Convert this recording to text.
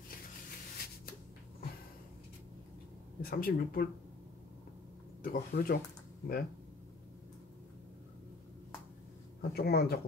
36V가 흐르죠. 네. 한쪽만 자꾸.